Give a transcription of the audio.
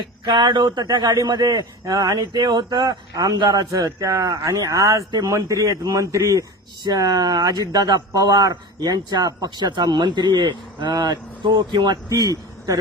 Card होतं त्या गाडीमध्ये आणि ते होतं आमदाराचं त्या. आणि आज ते मंत्री आहेत, मंत्री अजितदादा पवार यांच्या पक्षाचा मंत्री आहे तो किंवा ती. तर.